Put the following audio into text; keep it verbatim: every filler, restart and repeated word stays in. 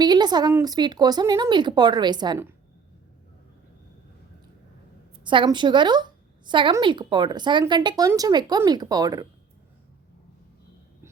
మిగిలిన సగం స్వీట్ కోసం నేను మిల్క్ పౌడర్ వేశాను. సగం షుగరు, సగం మిల్క్ పౌడర్, సగం కంటే కొంచెం ఎక్కువ మిల్క్ పౌడర్.